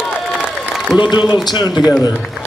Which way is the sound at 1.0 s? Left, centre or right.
Left.